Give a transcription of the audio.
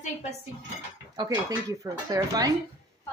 Okay, thank you for clarifying.